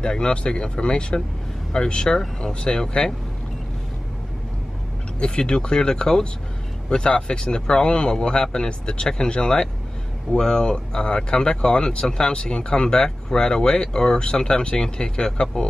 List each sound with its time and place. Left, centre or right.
0.0 s speech: left
5.2 s speech: left